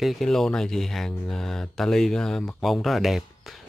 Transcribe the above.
Cái lô này thì hàng tali mặt bông rất là đẹp.